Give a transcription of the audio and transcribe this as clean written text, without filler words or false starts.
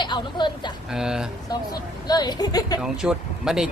เอาน้ำเพิ่นจ้ะ เออ สองสุดเลย สองชุดบัดนี้